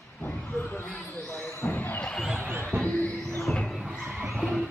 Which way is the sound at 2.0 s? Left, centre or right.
Centre.